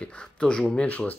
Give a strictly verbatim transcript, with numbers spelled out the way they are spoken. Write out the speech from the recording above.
тоже уменьшилось.